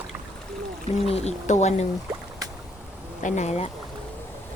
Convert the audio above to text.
มันมีอีกตัวหนึ่ง ไปไหนแล้ว